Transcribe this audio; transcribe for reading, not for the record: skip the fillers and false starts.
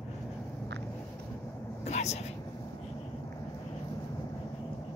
Come on, Sophie.